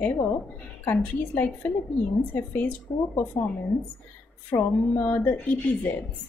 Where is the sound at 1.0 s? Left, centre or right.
Left.